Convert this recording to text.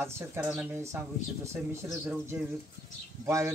आज शेतकऱ्यांना मी सांगू इच्छितो, संमिश्र द्रव जैविक बायो.